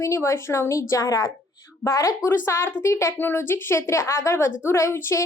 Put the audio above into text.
વૈષ્ણવની જાહેરાત. ભારત પુરુષાર્થથી ટેકનોલોજી ક્ષેત્રે આગળ વધતું રહ્યું છે.